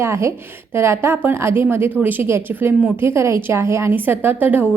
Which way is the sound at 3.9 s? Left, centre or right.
Right.